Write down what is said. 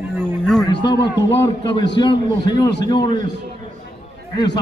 Estaba Tobar cabeceando, señores, señores. Esa.